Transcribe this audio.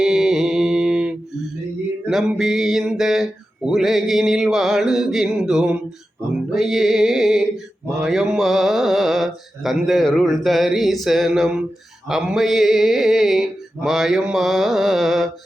நம்பி இந்த உலகினில் வாழுகின்றோம் உன்னையே மாயம்மா தந்தருள் தரிசனம் அம்மையே மாயம்மா.